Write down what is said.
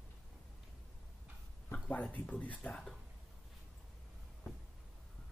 Ma quale tipo di Stato?